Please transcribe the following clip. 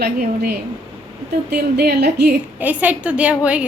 লাগে ওরে, তো তেল দেয়া লাগে। এই সাইড তো দেয়া হয়ে গেছে।